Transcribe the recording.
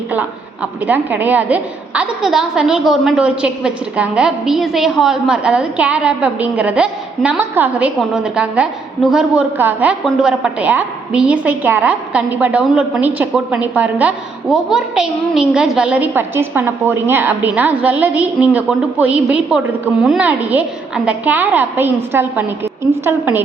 இருக்கலாம். அப்படி தான் கிடையாது. அதுக்கு தான் சென்ட்ரல் கவர்மெண்ட் ஒரு செக் வச்சுருக்காங்க. பிஎஸ்ஐ ஹால்மார்க், அதாவது கேர் ஆப் அப்படிங்கிறத நமக்காகவே கொண்டு வந்திருக்காங்க. நுகர்வோருக்காக கொண்டு வரப்பட்ட app BSI care app. கண்டிப்பாக டவுன்லோட் பண்ணி செக் அவுட் பண்ணி பாருங்கள். ஒவ்வொரு டைமும் நீங்கள் ஜுவல்லரி பர்ச்சேஸ் பண்ண போகிறீங்க அப்படின்னா, ஜுவல்லரி நீங்கள் கொண்டு போய் பில் போடுறதுக்கு முன்னாடியே அந்த கேர் ஆப்பை இன்ஸ்டால் பண்ணி.